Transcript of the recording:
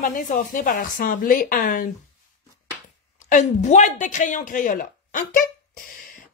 Moment donné, ça va finir par ressembler à une boîte de crayons Crayola. OK?